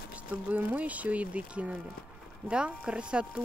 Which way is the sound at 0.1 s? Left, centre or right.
Right.